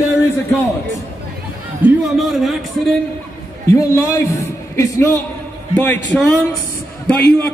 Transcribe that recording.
There is a God. You are not an accident. Your life is not by chance, but you are.